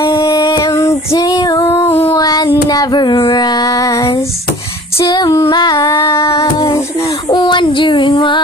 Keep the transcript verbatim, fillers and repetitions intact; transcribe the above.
To you I never ask too much, wondering why.